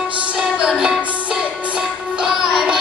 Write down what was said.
7, 6, 5.